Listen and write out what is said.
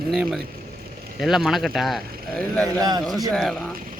நிர்ணய மதிப்பு. எல்லாம் மணக்கட்டா? இல்லை இல்லை, விவசாய இடம்.